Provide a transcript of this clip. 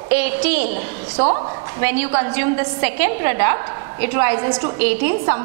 18. So when you consume the second product, it rises to 18.